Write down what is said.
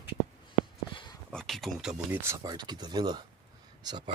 Aqui como tá bonita essa parte aqui, tá vendo? Essa parte.